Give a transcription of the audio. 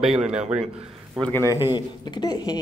Baylor now. We're looking at head. Look at that head.